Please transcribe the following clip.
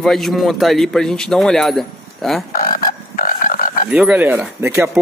Vai desmontar ali pra gente dar uma olhada, tá? Valeu, galera. Daqui a pouco.